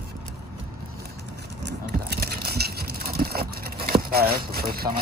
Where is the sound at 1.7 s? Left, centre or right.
Right.